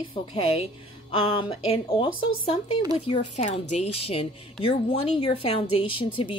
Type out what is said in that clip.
Okay. And also something with your foundation. You're wanting your foundation to be